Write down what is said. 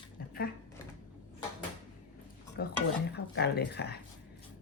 นะคะ ก็คนให้เข้ากันเลยค่ะ